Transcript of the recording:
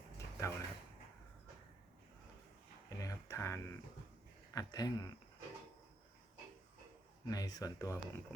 เตานะครับ เห็นไหมครับถ่าน อัดแท่ง ในส่วนตัวผม